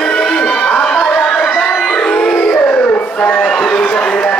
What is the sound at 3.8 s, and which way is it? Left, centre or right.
Run, left.